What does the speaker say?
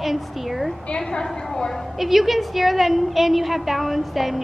And steer. And trust your horse. If you can steer then and you have balance, then